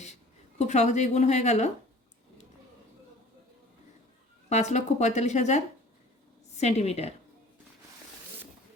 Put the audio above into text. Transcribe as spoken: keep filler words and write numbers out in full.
খুব সহজেই গুণ হয়ে গেল পাঁচ লক্ষ পঁয়তাল্লিশ হাজার সেন্টিমিটার।